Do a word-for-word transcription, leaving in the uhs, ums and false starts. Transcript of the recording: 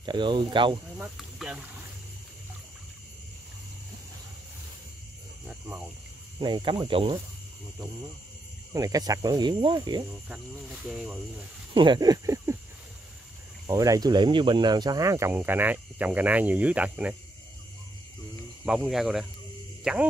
Trời ơi câu. Mất chân. Hết mồi. Cái này cắm vào trùng á. Mồi trùng á. Cái này cá sặc nó dữ quá kìa. Canh mấy cá chê bự nè. Ở đây chú Liễm với bên sao há trồng cà nai, trồng cà nai nhiều dưới tại nè. Ừ. Bông ra coi nè. Trắng.